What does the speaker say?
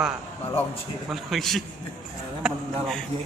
มาลองเช มันลองชิ อะไรนะมันนาลองเย